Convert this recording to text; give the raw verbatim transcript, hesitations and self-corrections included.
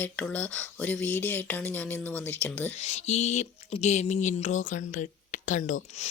ആയിട്ടുള്ള ഒരു വീഡിയോ ആയിട്ടാണ് ഞാൻ ഇന്ന് വന്നിരിക്കുന്നത്. ഈ ഗെയിമിംഗ് ഇൻട്രോ കണ്ട് കണ്ടോ?